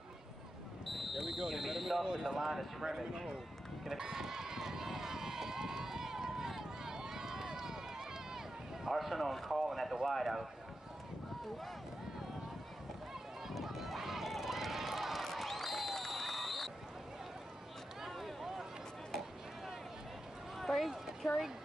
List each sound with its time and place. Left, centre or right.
0.8 s speech: centre
2.0 s speech: centre
4.0 s run: centre
8.8 s speech: centre
13.5 s run: centre
18.0 s a sound: centre
20.7 s a sound: centre